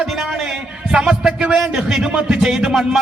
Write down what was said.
അതിനാണ് സമസ്തക്ക് വേണ്ടി ഖിദ്മത്ത് ചെയ്ത്.